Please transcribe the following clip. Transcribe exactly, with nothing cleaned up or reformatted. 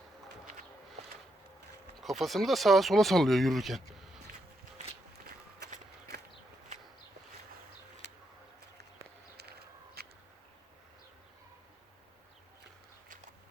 Kafasını da sağa sola sallıyor yürürken.